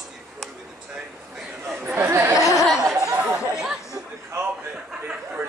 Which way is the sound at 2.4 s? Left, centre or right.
Left.